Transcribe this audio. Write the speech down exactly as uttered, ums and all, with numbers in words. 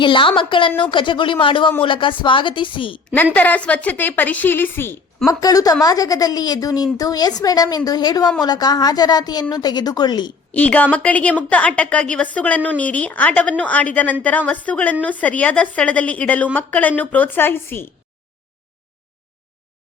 ಎಲ್ಲಾ ಮಕ್ಕಳನ್ನು ಕಚಗುಳಿ ಮಾಡುವ ಮೂಲಕ ಸ್ವಾಗತಿಸಿ. ನಂತರ ಸ್ವಚ್ಛತೆ ಪರಿಶೀಲಿಸಿ. ಮಕ್ಕಳು ತಮ್ಮ ಜಾಗದಲ್ಲಿ ಎದ್ದು ನಿಂತು "ಎಸ್ ಮೇಡಮ್" ಎಂದು ಹೇಳುವ ಮೂಲಕ ಹಾಜರಾತಿಯನ್ನು ತೆಗೆದುಕೊಳ್ಳಿ. ಈಗ ಮಕ್ಕಳಿಗೆ ಮುಕ್ತ ಆಟಕ್ಕಾಗಿ ವಸ್ತುಗಳನ್ನು ನೀಡಿ. ಆಟವನ್ನು ಆಡಿದ ನಂತರ ವಸ್ತುಗಳನ್ನು ಸರಿಯಾದ ಸ್ಥಳದಲ್ಲಿ ಇಡಲು ಮಕ್ಕಳನ್ನು ಪ್ರೋತ್ಸಾಹಿಸಿ.